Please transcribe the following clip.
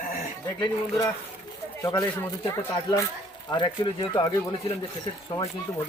দেখলেনি বন্ধুরা, সকালে এসে মধুর চাকটা কাটলাম। আর অ্যাকচুয়ালি যেহেতু আগে বলেছিলাম যে শেষের সময় কিন্তু মধু।